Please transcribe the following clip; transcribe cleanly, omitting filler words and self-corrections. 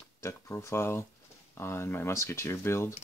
deck profile on my Musketeer build.